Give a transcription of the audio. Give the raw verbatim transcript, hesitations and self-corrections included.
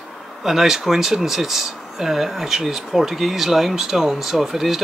A nice coincidence, it's uh, actually it's Portuguese limestone, so if it is